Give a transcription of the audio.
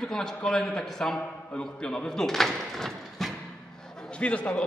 Wykonać kolejny taki sam ruch pionowy w dół. Drzwi zostały